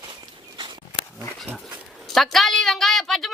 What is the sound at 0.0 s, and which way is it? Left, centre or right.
Walk, right.